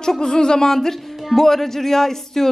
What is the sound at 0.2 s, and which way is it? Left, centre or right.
Speech, left.